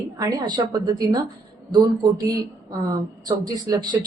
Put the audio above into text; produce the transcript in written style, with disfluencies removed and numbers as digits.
आणि अशा पद्धतीनं 2 कोटी 34 लक्ष.